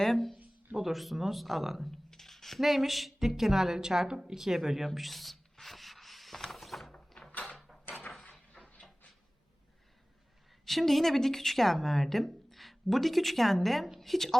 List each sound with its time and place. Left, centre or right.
0.0 s speech: centre
0.8 s a woman's voice: centre
1.9 s a sound: centre
2.6 s a woman's voice: centre
3.8 s a woman's voice: right
4.2 s a woman's voice: centre
4.9 s a woman's voice: centre
5.5 s a sound: centre
6.5 s mechanisms: centre
8.6 s a sound: centre
10.7 s speech: centre